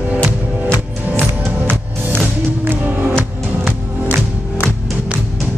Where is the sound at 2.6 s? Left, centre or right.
Right.